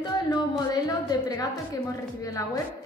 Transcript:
El nuevo modelo de Pregato que hemos recibido en la web.